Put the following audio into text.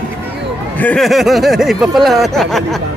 Iba pala.